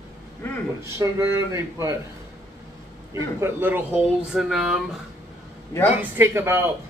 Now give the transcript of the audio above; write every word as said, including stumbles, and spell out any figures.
Mm. Put sugar, they put, you put little holes in them. Yeah. These take about